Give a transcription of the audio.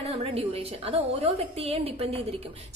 നമ്മുടെ ഡ്യൂറേഷൻ. അത് ഓരോ വ്യക്തിയെയും ഡിപ്പെൻഡ് ചെയ്തിരിക്കും.